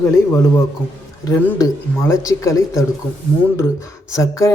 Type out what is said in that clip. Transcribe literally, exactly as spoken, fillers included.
வலுவாக்கும். ரெண்டு, மலச்சிக்கலை தடுக்கும். மூன்று, சர்க்கரை.